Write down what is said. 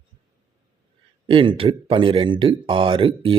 இன்று 12/6.